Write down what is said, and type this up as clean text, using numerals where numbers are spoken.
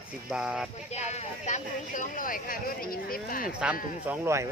10 บาท จ้า สามถุง 200 ค่ะ ลดให้อีก 10 บาท สามถุง 200